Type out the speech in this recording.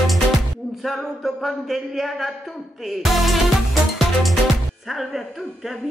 Un saluto pantelliano a tutti. Salve a tutti amici.